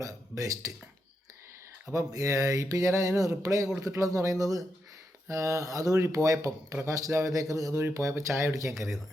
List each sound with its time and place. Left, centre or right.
0.0 s speech: right
1.9 s speech: right